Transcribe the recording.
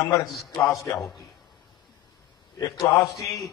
Number class क्या होती है। एक क्लास थी।